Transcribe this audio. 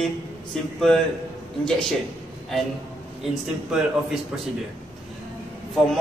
Simple injection and in simple office procedure. For